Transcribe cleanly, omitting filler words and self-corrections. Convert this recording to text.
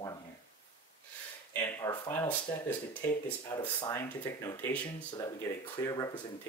1 here. And our final step is to take this out of scientific notation so that we get a clear representation.